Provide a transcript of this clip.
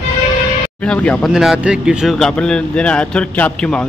साहब ज्ञापन देने आए थे, किस ज्ञापन देने आए थे और क्या आपकी मांग?